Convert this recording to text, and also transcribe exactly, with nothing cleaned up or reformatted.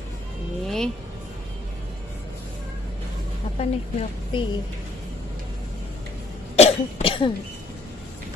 Ini apa nih, milk tea.